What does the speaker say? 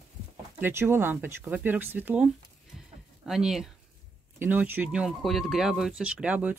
Для чего лампочка? Во-первых, светло. Они и ночью, и днем ходят, грябаются, шкрябаются.